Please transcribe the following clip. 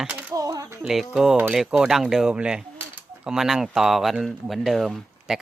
เลโก้ฮะ เลโก้เลโก้ดั้งเดิมเลย ก็มานั่งต่อกันเหมือนเดิมแต่